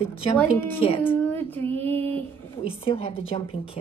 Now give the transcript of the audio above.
The jumping One, cat. 2, 3. We still have the jumping cat.